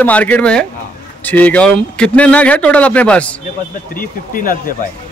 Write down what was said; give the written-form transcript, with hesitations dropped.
Market में है। ठीक है, और कितने नग है टोटल अपने पास? अपने पास में 350 नग है भाई।